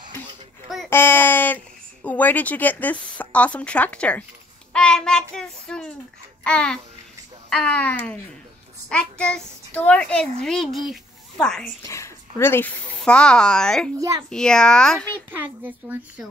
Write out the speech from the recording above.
And where did you get this awesome tractor? I'm at the store is really far. Really far? Yep. Yeah. Let me pass this one so.